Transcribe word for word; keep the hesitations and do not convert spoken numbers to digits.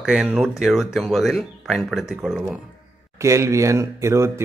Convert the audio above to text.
பக்க எண் நூற்றி எழுபத்தி ஒம்போதில் பயன்படுத்திக் கொள்ளவும். கேள்வி எண் இருபத்தி.